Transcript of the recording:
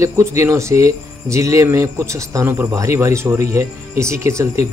कुछ दिनों से जिले में कुछ स्थानों पर भारी बारिश हो रही है। इसी के चलते।